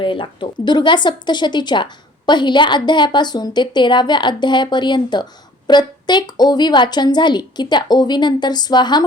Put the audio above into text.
लागतो. दुर्गा सप्तशतीच्या पहिल्या अध्यायापासून ते 13व्या अध्यायापर्यंत प्रत्येक ओवी वाचन झाली की त्या ओवीनंतर स्वाहा.